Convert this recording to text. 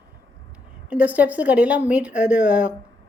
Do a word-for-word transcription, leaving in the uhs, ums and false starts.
இந்த ஸ்டெப்ஸுக்கு அடியில் மீட் அது.